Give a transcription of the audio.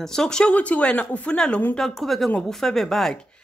So kusho ukuthi wena ufuna lo muntu aqhubeke ngobufebe bakhe.